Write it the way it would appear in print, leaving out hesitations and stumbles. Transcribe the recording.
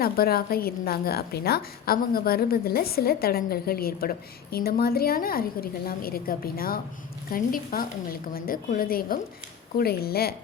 நபராக இருந்தாங்க அப்படின்னா அவங்க வருவதில் சில தடங்கல்கள் ஏற்படும். இந்த மாதிரியான அறிகுறிகள்லாம் இருக்குது அப்படின்னா கண்டிப்பாக உங்களுக்கு வந்து குலதெய்வம் கூட இல்லை.